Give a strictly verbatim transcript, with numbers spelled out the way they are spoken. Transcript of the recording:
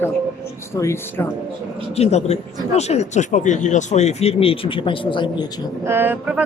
Stoiska. Dzień dobry. Proszę coś powiedzieć o swojej firmie i czym się Państwo zajmujecie. E, Prowadzę.